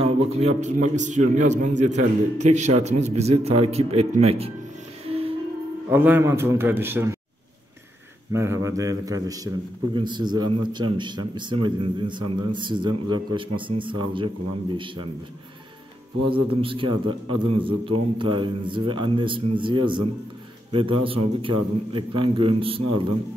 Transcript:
Bakımı yaptırmak istiyorum yazmanız yeterli. Tek şartımız bizi takip etmek. Allah'a emanet olun kardeşlerim. Merhaba değerli kardeşlerim. Bugün sizlere anlatacağım işlem istemediğiniz insanların sizden uzaklaşmasını sağlayacak olan bir işlemdir. Bu hazırladığımız kağıda adınızı, doğum tarihinizi ve anne isminizi yazın ve daha sonra bu kağıdın ekran görüntüsünü alın.